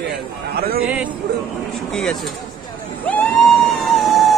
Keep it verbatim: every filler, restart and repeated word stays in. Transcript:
আরো শুকিয়ে গেছে।